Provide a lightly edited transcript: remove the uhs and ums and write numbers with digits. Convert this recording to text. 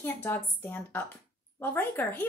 Can't dogs stand up? Well, Riker, hey.